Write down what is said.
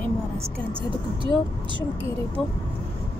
العمارات كانت هذوك الديور شنو كيريبو.